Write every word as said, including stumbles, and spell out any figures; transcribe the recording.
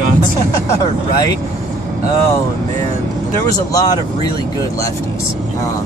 Right? Oh, man. There was a lot of really good lefties. Um,